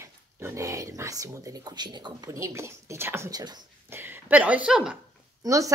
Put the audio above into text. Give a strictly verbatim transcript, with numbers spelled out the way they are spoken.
Non è il massimo delle cucine componibili, diciamocelo. Però insomma, non